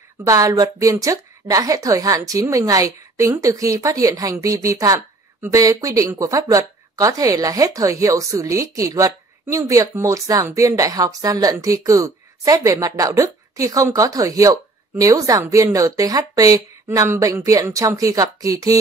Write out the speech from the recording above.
Và luật viên chức đã hết thời hạn 90 ngày tính từ khi phát hiện hành vi vi phạm. Về quy định của pháp luật, có thể là hết thời hiệu xử lý kỷ luật, nhưng việc một giảng viên đại học gian lận thi cử, xét về mặt đạo đức thì không có thời hiệu. Nếu giảng viên NTHP nằm bệnh viện trong khi gặp kỳ thi.